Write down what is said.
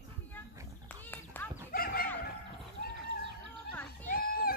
Schieb ab. Super, schieb.